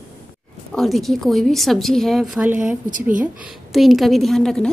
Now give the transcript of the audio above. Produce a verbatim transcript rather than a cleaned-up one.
और देखिए कोई भी सब्जी है, फल है, कुछ भी है तो इनका भी ध्यान रखना है।